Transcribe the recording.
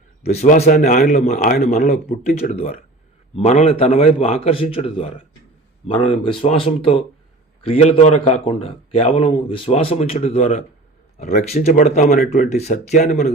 విశ్వాసాన్ని ఆయన మనలో పుట్టించడం ద్వారా, మనల్ని తన వైపు ఆకర్షించడం ద్వారా, మన విశ్వాసంతో క్రియల ద్వారా కాకుండా కేవలం విశ్వాసం ఉంచడం ద్వారా రక్షించబడతామనేటువంటి సత్యాన్ని మనకు.